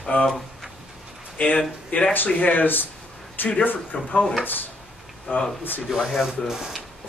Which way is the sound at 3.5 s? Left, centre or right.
Left.